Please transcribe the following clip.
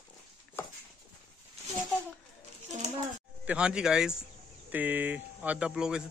ते हां जी गाइस, ते अज्ज दा ब्लॉग इस।